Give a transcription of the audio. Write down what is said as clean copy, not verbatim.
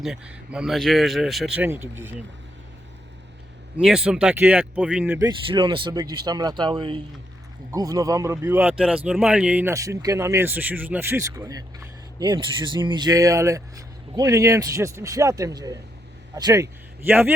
Mam nadzieję, że szerszeni tu gdzieś nie ma. Nie są takie, jak powinny być, czyli one sobie gdzieś tam latały i gówno wam robiły, a teraz normalnie i na szynkę, na mięso się rzuca, na wszystko, nie? Nie wiem, co się z nimi dzieje, ale ogólnie nie wiem, co się z tym światem dzieje. A czyli ja wiem,